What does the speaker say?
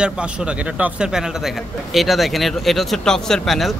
500 টাকা। এটা টপসের প্যানেলটা দেখেন, এটা দেখেন, এটা হচ্ছে টপসের প্যানেল।